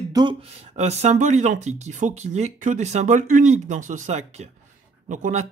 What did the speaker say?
Deux symboles identiques. Il faut qu'il n'y ait que des symboles uniques dans ce sac. Donc on a